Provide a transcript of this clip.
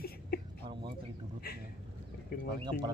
Orang mau tadi duduknya. Paling.